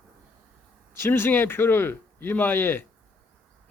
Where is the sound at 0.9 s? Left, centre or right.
Left.